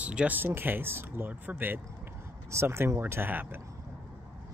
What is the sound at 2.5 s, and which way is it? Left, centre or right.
Speech, right.